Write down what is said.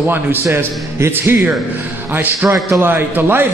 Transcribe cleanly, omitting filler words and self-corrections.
One who says, "It's here. I strike the light. The light."